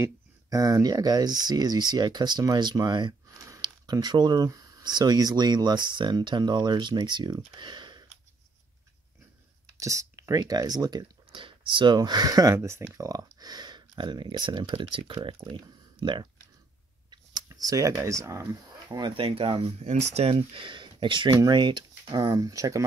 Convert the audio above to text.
And yeah, guys, see, as you see, I customized my controller so easily. Less than $10 makes you just great, guys. Look at. So this thing fell off. I guess I didn't put it too correctly there. So yeah, guys, I want to thank Instant eXtremeRate. Check them